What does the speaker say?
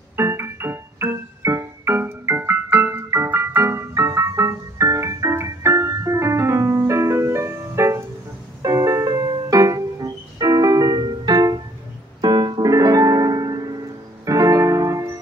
(no speech)